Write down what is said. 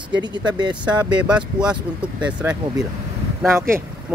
Jadi kita bisa bebas puas untuk test drive mobil. Nah, oke.